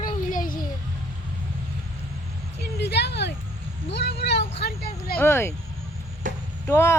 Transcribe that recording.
ওই ট।